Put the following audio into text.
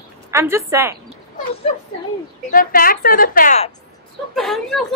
I'm just saying. I'm just saying. The facts are the facts.